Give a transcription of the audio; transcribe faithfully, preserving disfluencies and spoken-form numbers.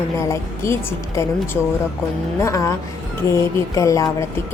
ഒന്ന് ഇളക്കി ചിക്കനും ചോറൊക്കെ ഒന്ന് ആ ഗ്രേവിയൊക്കെ എല്ലായിടത്തേക്കും.